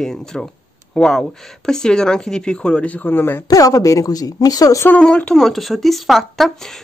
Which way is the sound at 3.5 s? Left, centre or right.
Left.